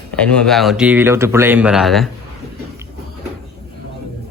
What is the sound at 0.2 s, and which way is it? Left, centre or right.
Speech, centre.